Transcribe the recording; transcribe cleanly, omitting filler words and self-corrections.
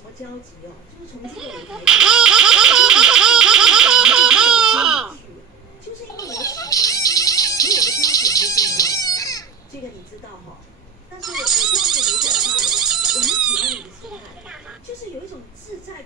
么交集哦？就是从这个舞台就是因为我喜欢，所以我的标准会更高，这个你知道哈。但是我知道你也没在怕的，我很喜欢你的心态，就是有一种自在。